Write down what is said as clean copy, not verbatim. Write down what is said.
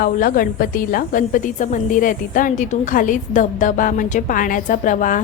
गावला गणपतीला, गणपतीचं मंदिर आहे तिथं आणि तिथून खालीच धबधबा म्हणजे पाण्याचा प्रवाह.